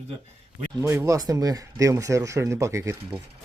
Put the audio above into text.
Ну і власне ми дивимося розширений бак, який тут був.